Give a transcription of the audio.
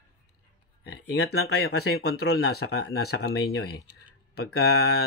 Ingat lang kayo kasi yung control nasa kamay nyo eh. Pagka